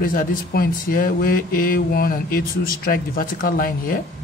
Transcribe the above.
Place at this point here where A1 and A2 strike the vertical line here.